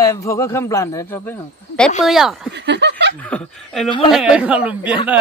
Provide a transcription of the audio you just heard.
Phô có khăm làn đấy cho bé. Bé bự rồi. Ê, nó muốn này nó lùm biển.